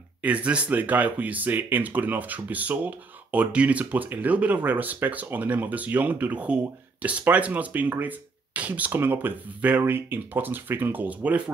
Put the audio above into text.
Is this the guy who you say ain't good enough to be sold? Or do you need to put a little bit of respect on the name of this young dude who, despite him not being great, keeps coming up with very important freaking goals? What if